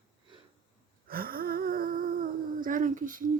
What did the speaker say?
나는 귀신이.